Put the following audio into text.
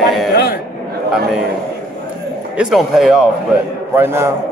And I mean, it's gonna pay off, but right now,